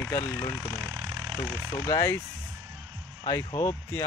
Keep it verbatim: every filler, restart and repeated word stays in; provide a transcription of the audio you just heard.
लुंट में। तो so guys I hope कि।